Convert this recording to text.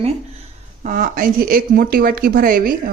મેં અહીંથી એક મોટી વાટકી ભરાય એવી.